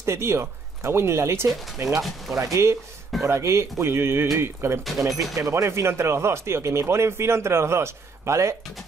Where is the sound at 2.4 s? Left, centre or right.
Right.